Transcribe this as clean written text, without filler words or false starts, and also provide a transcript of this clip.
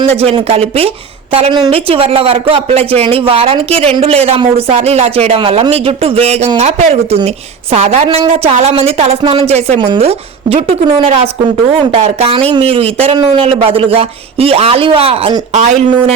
జెల్ను కలిపి తల నుండి చివర్ల వరకు అప్లై చేయండి. వారానికి 2 లేదా 3 సార్లు ఇలా చేయడం వల్ల మీ జుట్టు వేగంగా పెరుగుతుంది. సాధారణంగా చాలామంది తలస్నానం చేసే ముందు జుట్టుకు నూనె రాసుకుంటూ ఉంటారు. కానీ మీరు ఇతర నూనెల బదులుగా ఈ ఆలివ్ ఆయిల్ నూనె.